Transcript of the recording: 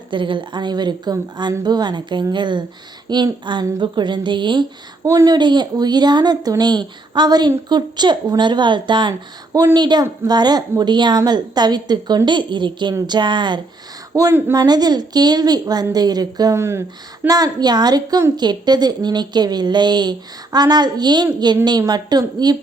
பக்தர்கள் அனைவருக்கும் அன்பு வணக்கங்கள். என் அன்பு குழந்தையே, உன்னுடைய உயிரான துணை அவரின் குற்ற உணர்வால் தான் உன்னிடம் வர முடியாமல் தவித்து கொண்டு இருக்கின்றார். உன் மனதில் கேள்வி வந்து இருக்கும், நான் யாருக்கும் கெட்டது நினைக்கவில்லை, ஆனால் ஏன் என்னை மட்டும்